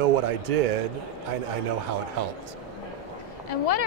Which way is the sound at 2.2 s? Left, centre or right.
Right.